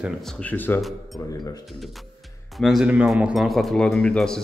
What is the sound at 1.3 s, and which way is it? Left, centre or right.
Speech, centre.